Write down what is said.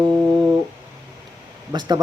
Basta.